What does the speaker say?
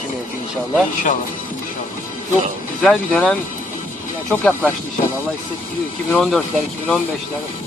Cumhuriyeti inşallah. İnşallah. İnşallah. Çok güzel bir dönem. Yani çok yaklaştı inşallah. Allah hissettiriyor. 2014'ler, 2015'ler.